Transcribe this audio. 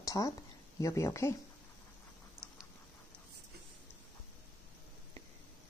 Top, you'll be okay.